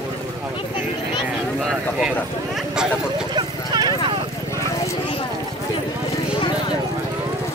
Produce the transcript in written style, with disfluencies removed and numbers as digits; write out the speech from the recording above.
Ada.